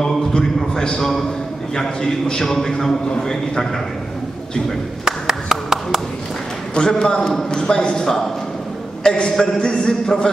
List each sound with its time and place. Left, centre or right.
0.0 s a sound: centre
0.7 s a man's voice: centre
5.0 s clapping: centre
6.7 s a man's voice: left
9.3 s a man's voice: centre
9.6 s a man's voice: left